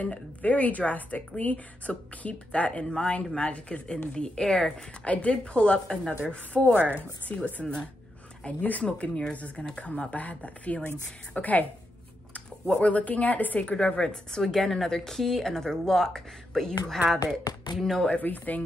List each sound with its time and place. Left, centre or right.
0.0 s a woman's voice: left; by 4.7 s centre
5.0 s a woman's voice: left
6.7 s speech: right
7.6 s speech: centre
8.5 s a woman's voice: left
13.7 s a woman's voice: centre
14.4 s speech: centre
18.1 s speech: left